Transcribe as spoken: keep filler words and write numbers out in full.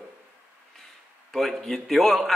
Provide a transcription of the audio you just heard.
But you, the oil